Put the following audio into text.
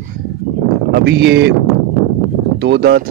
अभी ये दो दांत।